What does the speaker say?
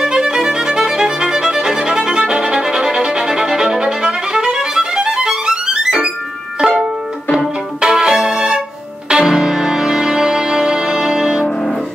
(no speech)